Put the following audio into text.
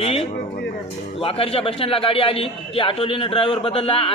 वाखारीच्या बसस्टँडला गाडी आली की आटोलीनं ड्रायव्हर बदलला.